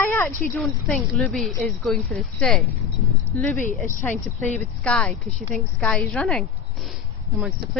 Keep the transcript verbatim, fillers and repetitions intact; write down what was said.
I actually don't think Luby is going for the stick. Luby is trying to play with Sky because she thinks Sky is running and wants to play.